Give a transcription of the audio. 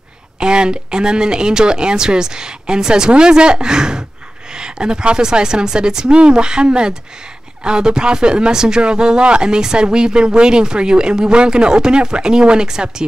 And then the angel answers and says, who is it? And the Prophet ﷺ said, it's me, Muhammad, the Prophet, the Messenger of Allah. And they said, we've been waiting for you, and we weren't going to open it for anyone except you.